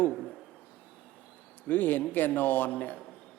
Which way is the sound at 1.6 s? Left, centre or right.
Left.